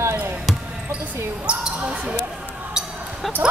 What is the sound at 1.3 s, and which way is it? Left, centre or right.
Speech, right.